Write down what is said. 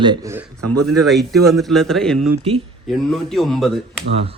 അല്ലേ? സംഭവത്തിന്റെ റേറ്റ് വന്നിട്ടുള്ള എത്ര? 809. ആ.